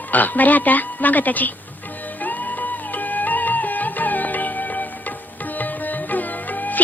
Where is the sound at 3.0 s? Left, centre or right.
Left.